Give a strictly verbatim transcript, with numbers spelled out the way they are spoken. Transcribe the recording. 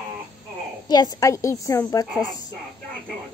Yes, I ate some breakfast.